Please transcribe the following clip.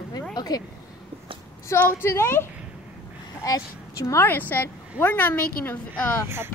Okay. So today, as Jamaria said, we're not making a